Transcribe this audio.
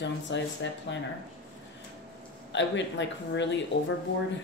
Downsized that planner. I went like really overboard.